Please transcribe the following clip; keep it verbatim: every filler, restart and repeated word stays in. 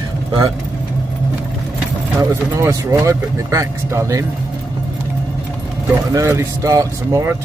But that was a nice ride, but my back's done in. Got an early start tomorrow.